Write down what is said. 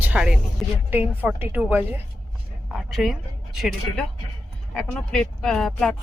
ছাড়েনি। 10:42 বাজে আর ট্রেন ছেড়ে দিল। এখনও প্ল্যাটফর্ম।